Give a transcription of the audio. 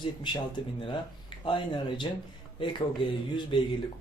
176 bin lira. Aynı aracın Eco G 100 beygirlik.